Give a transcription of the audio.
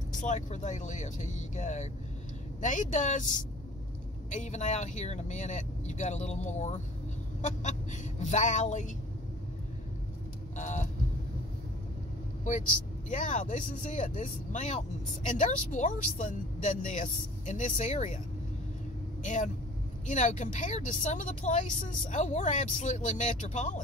It's like where they live. Here you go. Now it does even out here in a minute. You've got a little more valley. Which, yeah, this is it. This is mountains. And there's worse than this in this area. And, you know, compared to some of the places, oh, we're absolutely metropolitan.